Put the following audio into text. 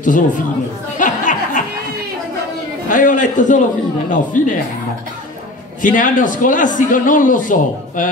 Solo fine. Avevo letto solo fine, no, fine anno. Fine anno scolastico non lo so.